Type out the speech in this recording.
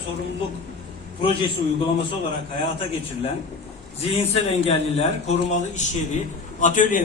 Sorumluluk Projesi uygulaması olarak hayata geçirilen Zihinsel Engelliler Korumalı İşyeri Atölye.